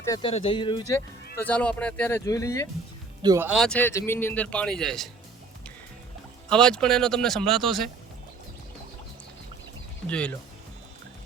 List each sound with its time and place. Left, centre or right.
0.0 s speech: centre
1.4 s speech: centre
3.2 s speech: centre
6.5 s speech: centre
10.1 s speech: centre